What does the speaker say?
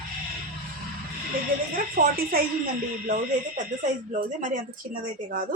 దగ్గర దగ్గర 40 సైజ్ ఉందండి ఈ బ్లౌజ్ అయితే. పెద్ద సైజ్ బ్లౌజే, మరి అంత చిన్నదైతే కాదు.